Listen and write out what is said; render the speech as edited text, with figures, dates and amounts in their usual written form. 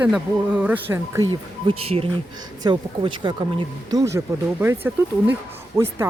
Це Рошен Київ вечірній. Ця упаковочка, яка мені дуже подобається. Тут у них ось так.